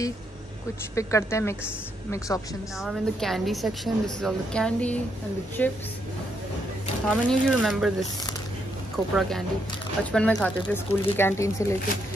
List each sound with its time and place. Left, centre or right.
0.9 s a woman's voice: centre
7.1 s a woman's voice: centre
8.9 s a woman's voice: centre